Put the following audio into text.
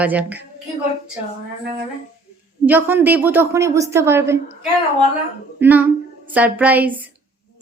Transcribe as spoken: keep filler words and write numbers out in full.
যাক। কি করছো রান্নাঘরে? যখন দেবো তখনই বুঝতে পারবে। কেন বলো? না, সারপ্রাইজ।